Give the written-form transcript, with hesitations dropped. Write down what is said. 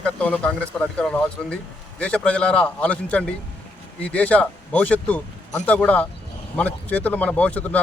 నాయకత్వంలో కాంగ్రెస్ పార్టీ అధికారం రావాల్సి ఉంది. దేశ ప్రజలారా ఆలోచించండి. ఈ దేశ భవిష్యత్తు అంతా కూడా మన చేతుల్లో, మన భవిష్యత్తు.